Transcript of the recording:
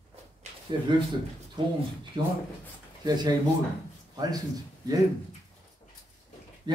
Til at løfte troens skjold, til at tage imod frelsens hjelm. Vi